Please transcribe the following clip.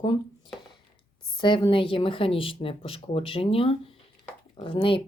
Це в неї механічне пошкодження. В неї